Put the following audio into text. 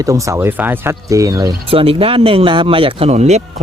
ตรงเสาไฟฟ้าชัดเจนเลย ส่วนอีกด้านหนึ่งนะครับมาจากถนนเลียบ